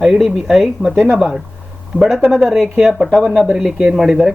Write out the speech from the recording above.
IDBI ಮತ್ತು ನಬಾರ್ಡ್. ಬಡತನದ ರೇಖೆಯ ಪಟವನ್ನು ಬರೀಲಿಕ್ಕೆ ಏನು ಮಾಡಿದ್ದಾರೆ?